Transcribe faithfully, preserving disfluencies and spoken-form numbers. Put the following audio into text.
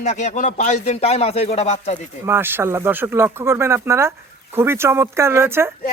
নাকি এখনো বাইশ দিন টাইম আছে এই গোটা বাচ্চা দিতে। মাশাআল্লাহ, দর্শক লক্ষ্য করবেন আপনারা, খুবই চমৎকার রয়েছে।